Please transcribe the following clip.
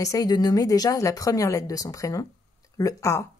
Essaye de nommer déjà la première lettre de son prénom, le A.